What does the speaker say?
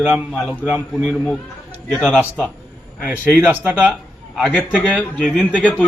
মালগ্রাম পুনিরমুখ যেটা রাস্তা, সেই রাস্তাটা আগের থেকে যেদিন থেকে